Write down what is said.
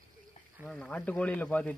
நாட்டுக்கோழியில் பார்த்து.